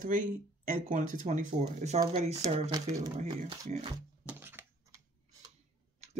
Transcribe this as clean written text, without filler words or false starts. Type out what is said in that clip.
3 and going into 24. It's already served, I feel, right here. Yeah.